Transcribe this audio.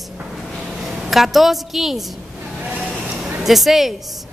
14, 15, 16.